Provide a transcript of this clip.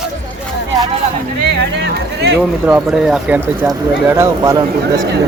જો મિત્રો, આપણે આ કેમ્પે ચા પીવા બેઠા, પાલનપુર 10 કિલોમીટર.